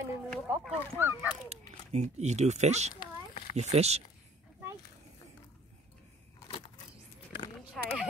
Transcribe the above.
You do fish? You fish?